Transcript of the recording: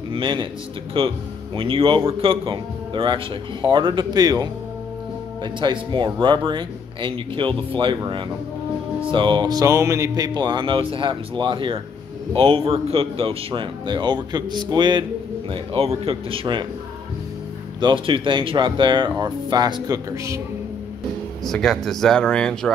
Minutes to cook. When you overcook them, they're actually harder to peel. They taste more rubbery, and you kill the flavor in them. So many people, I notice it happens a lot here, overcook those shrimp. They overcook the squid and they overcook the shrimp. Those two things right there are fast cookers. So I got the Zatarain's right.